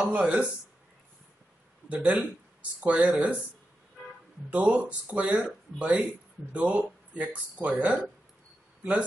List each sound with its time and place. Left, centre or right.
0.0 s speech: centre
1.9 s speech: centre
4.5 s speech: right